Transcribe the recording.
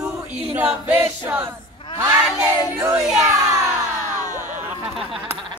Innovations. Hallelujah!